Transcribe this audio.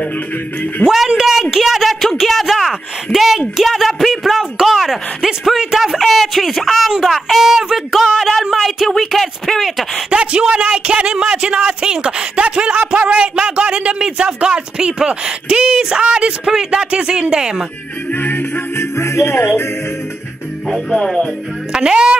When they gather together, they gather people of God, the spirit of hatred, anger, every God Almighty wicked spirit that you and I can imagine or think that will operate, my God, in the midst of God's people. These are the spirit that is in them. Yes. My God. And